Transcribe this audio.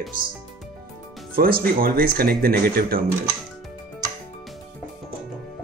First, we always connect the negative terminal.